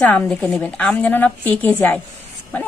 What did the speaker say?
আম দেখে নেবেন, আম যেন না পেকে যায়, মানে।